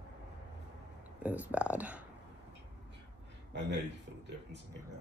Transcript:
It was bad. I know you can feel the difference in me now.